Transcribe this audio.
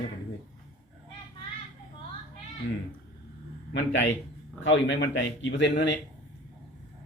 มั่นใจเข้าอีกไหมมั่นใจกี่เปอร์เซ็นต์แล้วเนี่ย